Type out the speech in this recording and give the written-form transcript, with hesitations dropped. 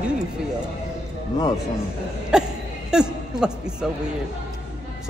Do you feel? No, it's It must be so weird.